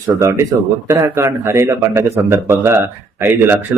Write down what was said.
చూద్దామండి. సో ఉత్తరాఖండ్ హరేలా పండగ సందర్భంగా 5 లక్షల